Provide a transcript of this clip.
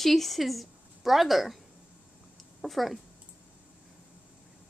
She's his brother. Or friend.